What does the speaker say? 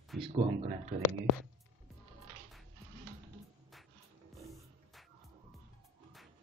इसको हम कनेक्ट करेंगे।